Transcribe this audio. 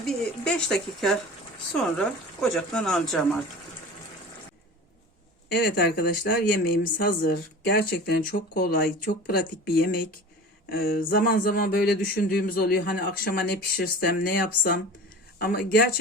Bir 5 dakika sonra ocaktan alacağım artık. Evet arkadaşlar, yemeğimiz hazır. Gerçekten çok kolay, çok pratik bir yemek. Zaman zaman böyle düşündüğümüz oluyor. Hani akşama ne pişirsem, ne yapsam. Ama gerçekten.